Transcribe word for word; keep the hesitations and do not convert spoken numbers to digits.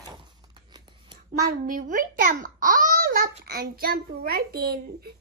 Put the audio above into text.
Mommy rigged them all up and jumped right in.